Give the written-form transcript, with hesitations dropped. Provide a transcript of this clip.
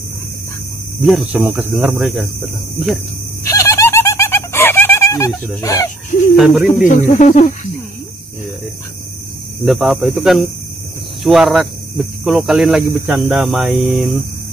Biar semua kasih dengar mereka. Biar. Iya, sudah, sudah. Saya merinding. Iya. Tidak apa-apa, itu kan suara kalau kalian lagi bercanda main.